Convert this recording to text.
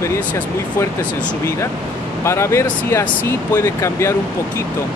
Experiencias muy fuertes en su vida, para ver si así puede cambiar un poquito.